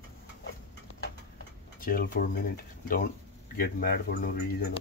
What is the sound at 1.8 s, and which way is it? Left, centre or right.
Speech, left.